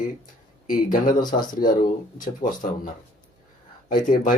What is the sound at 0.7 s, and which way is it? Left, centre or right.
Speech, left.